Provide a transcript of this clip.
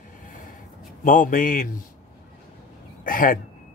Maulmain had